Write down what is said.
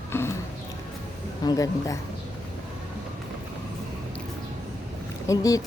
Ang ganda. Hindi.